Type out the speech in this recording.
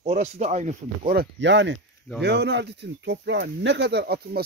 Orası da aynı fındık. Yani Leonardit'in toprağa ne kadar atılması